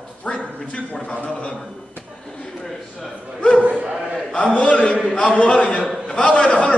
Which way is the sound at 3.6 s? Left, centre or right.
Right.